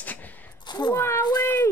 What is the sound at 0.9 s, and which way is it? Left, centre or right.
Speech, left.